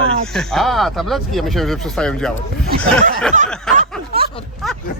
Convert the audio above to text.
A, tabletki, ja myślałem, że przestają działać.